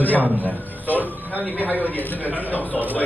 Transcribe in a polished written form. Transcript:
唱的。手，它里面还有一点那个军统手的味。